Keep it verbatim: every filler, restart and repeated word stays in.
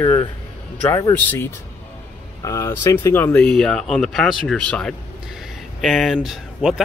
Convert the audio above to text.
Your driver's seat, uh, same thing on the, uh, on the passenger side. And what that